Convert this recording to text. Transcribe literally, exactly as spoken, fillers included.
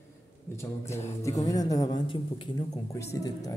Diciamo che non Ti conviene andare avanti un pochino con questi dettagli.